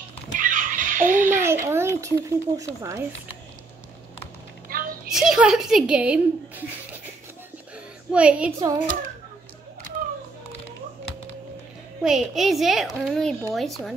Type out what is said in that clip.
Oh my, only 2 people survived. She left the game. Wait, it's all. Wait, is it only boys? One.